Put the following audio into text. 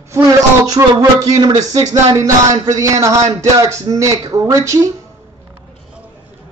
Fleer Ultra Rookie number to 699 for the Anaheim Ducks, Nick Ritchie.